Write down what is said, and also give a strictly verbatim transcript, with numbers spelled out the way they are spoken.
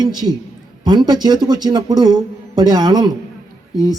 నుంచి పంట చేతికొచ్చినప్పుడు పడే ఆనందం ఈ.